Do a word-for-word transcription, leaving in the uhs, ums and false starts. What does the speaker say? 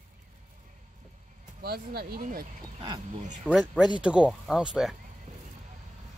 Buzz is not eating like. Ah, boss. Re- ready to go. Huh, Ustoya?